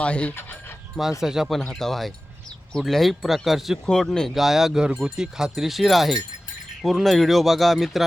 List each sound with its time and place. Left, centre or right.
0.0 s speech: centre
1.2 s speech: centre
1.5 s speech: centre
3.8 s speech: centre
4.4 s speech: centre